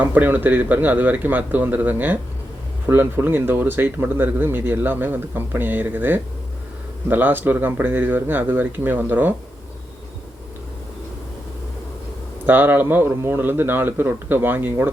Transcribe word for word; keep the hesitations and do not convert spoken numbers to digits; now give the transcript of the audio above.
Company ஒன்று தெரியுது பாருங்கள், அது வரைக்கும் அத்து வந்துடுதுங்க. ஃபுல் அண்ட் ஃபுல்லுங்க இந்த ஒரு சைட் மட்டும்தான் இருக்குது, மீதி எல்லாமே வந்து கம்பெனி ஆகிருக்குது. இந்த லாஸ்ட்டில் ஒரு கம்பெனி தெரியுது பாருங்க, அது வரைக்குமே வந்துடும். தாராளமாக ஒரு மூணுலேருந்து நாலு பேர் ஒட்டுக்க வாங்கி கூட.